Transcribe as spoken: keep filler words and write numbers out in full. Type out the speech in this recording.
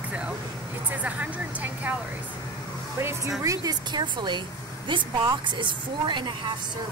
Though, it says one hundred ten calories. But if you read this carefully, this box is four and a half servings.